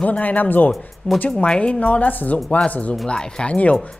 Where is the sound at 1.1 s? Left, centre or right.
Left.